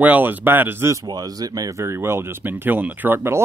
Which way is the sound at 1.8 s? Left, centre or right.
Right.